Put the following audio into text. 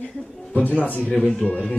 По 12 гривень долар. Він